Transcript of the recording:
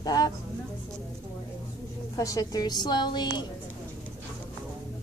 Up. Push it through slowly.